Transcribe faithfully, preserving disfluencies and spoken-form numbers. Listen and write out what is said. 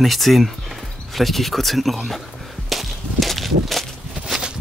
Nicht sehen. Vielleicht gehe ich kurz hinten rum.